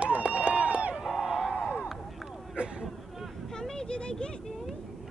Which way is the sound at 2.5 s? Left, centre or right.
Right.